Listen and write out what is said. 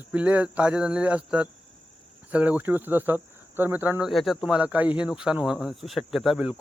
पिल्ले ताजे जनलेले असतात, सगळ्या गोष्टी व्यवस्थित असतात. तर मित्रांनो, याच्यात तुम्हाला काहीही नुकसान होण्याची शक्यता बिलकुल.